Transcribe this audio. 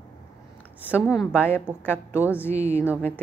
Samambaia por R$ 14,99.